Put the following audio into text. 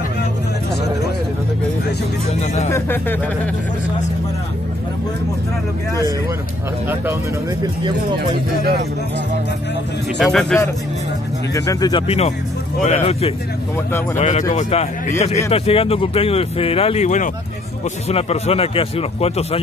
No le duele, no sé qué dice, no nada. Para poder mostrar lo que hace. Bueno, hasta donde nos deje el tiempo vamos a disfrutar. Intendente Chiappino, buenas noches. ¿Cómo estás? Buenas noches. ¿Cómo estás? Bien, está llegando el cumpleaños del Federal y bueno, vos sos una persona que hace unos cuantos años.